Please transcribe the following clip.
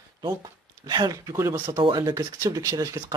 Donc الحل بكل بساطة هو انك تكتب داكشي علاش كتقاد.